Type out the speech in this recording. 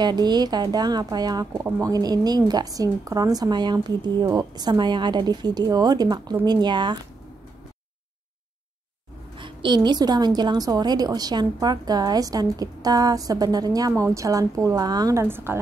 Jadi kadang apa yang aku omongin ini nggak sinkron sama yang video, sama yang ada di video, dimaklumin ya. Ini sudah menjelang sore di Ocean Park guys, dan kita sebenarnya mau jalan pulang dan sekalian.